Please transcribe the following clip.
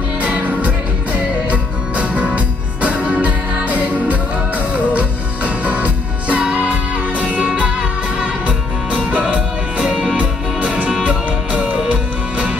And I'm crazy. It's nothing that I didn't know. Trying to survive. Boy, you say you love me, but you don't know.